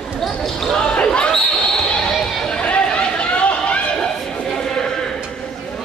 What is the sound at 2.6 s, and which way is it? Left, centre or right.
Run, left.